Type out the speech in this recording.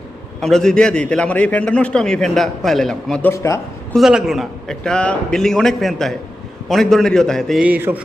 আমরা যদি দিয়ে দিই, তাহলে আমার এই ফ্যানটা নষ্ট, আমি এই ফ্যানটা ফাইলাম, আমার 10টা খোঁজা লাগলো না। একটা বিল্ডিং অনেক ফ্যান থাকে, অনেক ধরনের ইয়ে থাকে, তো এই সব।